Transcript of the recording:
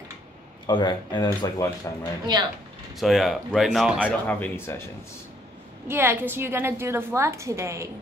Okay, and then it's like lunchtime, right? Yeah. So yeah, right now I don't have any sessions. Yeah, because you're gonna do the vlog today.